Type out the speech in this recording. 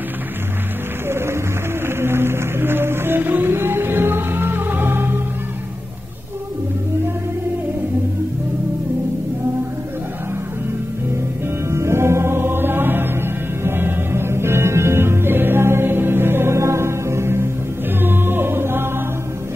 Lo sé muy bien yo, solo quedaré sola, sola, quedaré sola, sola.